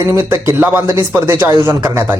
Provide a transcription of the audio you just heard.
निमित्त किल्ला बांधणी स्पर्धेचे आयोजन करण्यात आले.